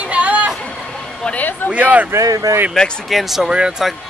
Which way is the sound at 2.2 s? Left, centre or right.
Right.